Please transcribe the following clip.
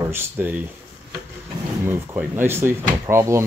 They move quite nicely, no problem.